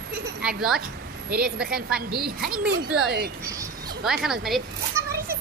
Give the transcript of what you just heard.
Ek vlog. Hierdie is die begin van die honeymoon vlog. Waar gaan ons met dit?